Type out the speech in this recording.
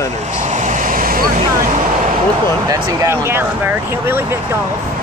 Centers. For Fun. For Fun. That's in Gatlinburg. In Gatlinburg. Hillbilly Bit Golf.